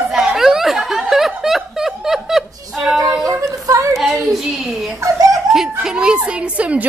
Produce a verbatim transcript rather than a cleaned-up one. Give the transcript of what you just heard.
O M G. Can, can we sing some